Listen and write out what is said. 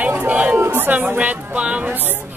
And some red bumps.